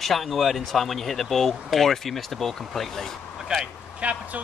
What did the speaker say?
Shouting a word in time when you hit the ball, or if you miss the ball completely. Okay, capital.